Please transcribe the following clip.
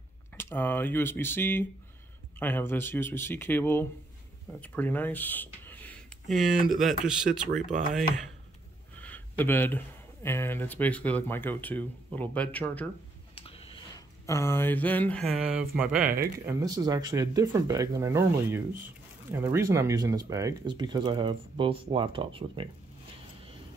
USB-C, I have this USB-C cable. That's pretty nice. And that just sits right by the bed, and it's basically like my go-to little bed charger. I then have my bag, and this is actually a different bag than I normally use. And the reason I'm using this bag is because I have both laptops with me.